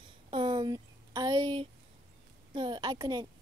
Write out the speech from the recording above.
I couldn't.